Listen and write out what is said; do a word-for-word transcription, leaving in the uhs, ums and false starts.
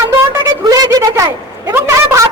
আন্দোলনটাকে ঝুলিয়ে দিতে চায় এবং তারা।